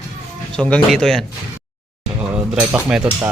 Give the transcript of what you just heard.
So hanggang dito yan. So dry pack method tayo.